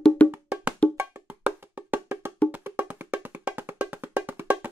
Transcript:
(no speech)